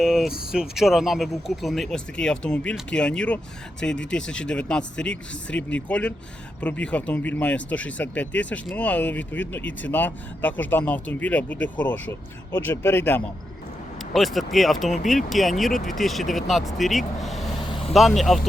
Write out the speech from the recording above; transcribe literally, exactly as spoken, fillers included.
Вчора нами був куплений ось такий автомобіль Kia Niro. Це є дві тисячі дев'ятнадцятий рік, срібний колір. Пробіг автомобіль має сто шістдесят п'ять тисяч, ну а відповідно і ціна також даного автомобіля буде хорошою. Отже, перейдемо. Ось такий автомобіль Kia Niro, дві тисячі дев'ятнадцятий рік. Даний автомобіль.